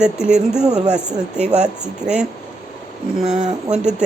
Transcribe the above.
வேதத்திலிருந்து ஒரு வசனத்தை வாசிக்கிறேன். 1.